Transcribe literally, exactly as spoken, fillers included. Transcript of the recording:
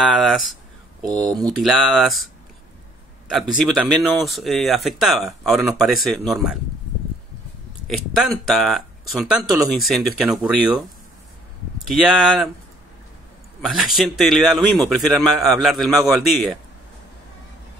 O mutiladas. Al principio también nos eh, afectaba, ahora nos parece normal. Es tanta, son tantos los incendios que han ocurrido que ya a la gente le da lo mismo, prefiere hablar del mago Valdivia.